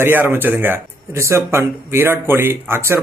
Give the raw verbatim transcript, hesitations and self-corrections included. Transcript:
சரிய ஆரம்பிச்சதுங்க. ரிஷப் பண்ட், விராட் கோலி, அக்ஷர்.